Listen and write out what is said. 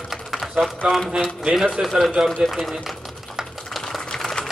सख्त काम है, मेहनत से सर अंजाम देते हैं।